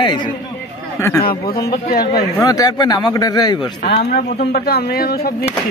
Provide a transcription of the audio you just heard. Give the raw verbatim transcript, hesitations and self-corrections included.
আইছে। না, প্রথমবার টের পাইনি। কোনো টের পাই না, আমাকে টের বসছে। আমরা প্রথমবার তো আমি সব নিচ্ছি।